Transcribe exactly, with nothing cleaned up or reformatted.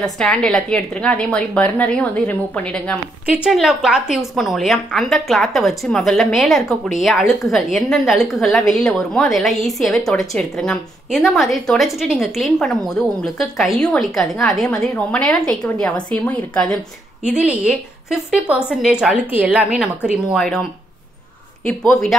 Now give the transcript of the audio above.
Stand எல்லாத்தையும் எடுத்துருங்க. அதே மாதிரி பர்னரையும் வந்து ரிமூவ் பண்ணிடுங்க. கிச்சனில் கிளாத் யூஸ் பண்ணுவோம் இல்லையா, அந்த கிளாத்தை வச்சு முதல்ல மேலே இருக்கக்கூடிய அழுக்குகள், எந்தெந்த அழுக்குகள்லாம் வெளியில் வருமோ அதெல்லாம் ஈஸியாகவே தொடச்சி எடுத்துருங்க. இந்த மாதிரி தொடச்சிட்டு நீங்கள் க்ளீன் பண்ணும்போது உங்களுக்கு கையும் வலிக்காதுங்க. அதே மாதிரி ரொம்ப நேரம் தேய்க்க வேண்டிய அவசியமும் இருக்காது. இதுலேயே ஃபிஃப்டி பர்சன்டேஜ் அழுக்கு எல்லாமே நமக்கு ரிமூவ் ஆகிடும். இப்போது விடா.